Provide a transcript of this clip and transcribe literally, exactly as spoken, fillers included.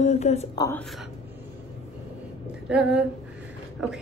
Move this off. Ta-da. Okay.